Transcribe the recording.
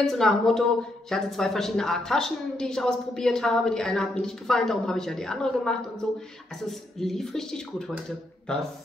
So nach dem Motto, ich hatte zwei verschiedene Art Taschen, die ich ausprobiert habe. Die eine hat mir nicht gefallen, darum habe ich ja die andere gemacht und so. Also es lief richtig gut heute. Das